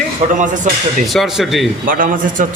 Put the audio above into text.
ছোট মাছের চটচটি, চটচটি, বাটা মাছের।